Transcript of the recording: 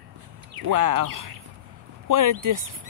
Wow. What a